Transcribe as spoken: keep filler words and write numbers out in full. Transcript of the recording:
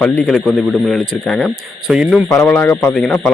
பள்ளிகளுக்கு வந்து விடுமுறை அளிச்சிருக்காங்க. ஸோ இன்னும் பரவலாக பார்த்தீங்கன்னா பல.